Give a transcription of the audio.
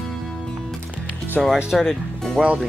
So I started welding.